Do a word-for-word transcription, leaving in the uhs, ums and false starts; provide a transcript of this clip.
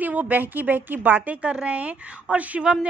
वो बहकी बहकी बातें कर रहे हैं और शिवम ने।